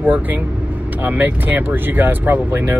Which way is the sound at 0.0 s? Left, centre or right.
Right.